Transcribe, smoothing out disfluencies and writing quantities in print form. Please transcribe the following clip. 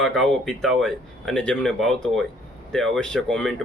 કાવો પીતા હોય અને જેમને ભાવતો હોય તે અવશ્ય કોમેન્ટ.